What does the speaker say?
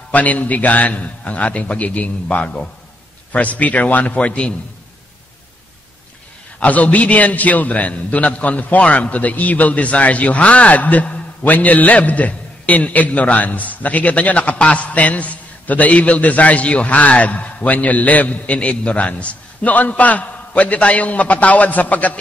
Panindigan ang ating pagiging bago. 1 Peter 1:14. As obedient children, do not conform to the evil desires you had when you lived in ignorance. Nakikita nyo, naka-past tense, to the evil desires you had when you lived in ignorance. Noon pa, pwede tayong mapatawad sapagkat